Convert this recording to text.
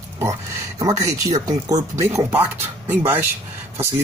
Ó, é uma carretilha com um corpo bem compacto, bem baixo, facilita.